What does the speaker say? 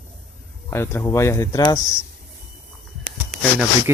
Hay otras ubayas detrás. Hay una pequeña.